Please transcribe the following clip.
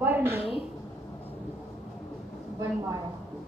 ने बनवाया।